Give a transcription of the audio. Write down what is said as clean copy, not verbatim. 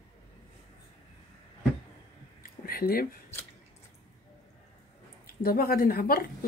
والحليب. دابا غادي نعبر.